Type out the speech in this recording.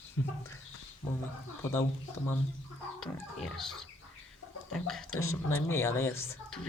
Bo mi podał, to mam. To jest. Tak, to Też najmniej, ale jest. Tu.